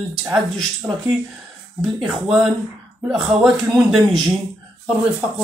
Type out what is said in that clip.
الاتحاد الاشتراكي بالإخوان والأخوات المندمجين الرفاق.